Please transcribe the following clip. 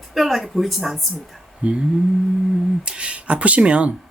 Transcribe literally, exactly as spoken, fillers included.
특별하게 보이진 않습니다. 음, 아프시면.